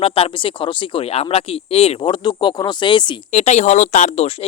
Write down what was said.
আমরা তার পিছিয়ে খরচই করি, আমরা কি এর ভর্তুক কখনো চেয়েছি? এটাই হলো তার দোষ।